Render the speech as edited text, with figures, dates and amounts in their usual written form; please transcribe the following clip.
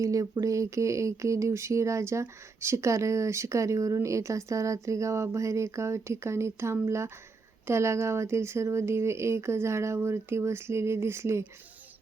पुढे एके दिवशी राजा शिकारीवरून येत असता रात्री गावाबाहेर एका ठिकाणी थांबला. त्याला गावातील सर्व दिवे एका झाडावरती बसलेले दिसले.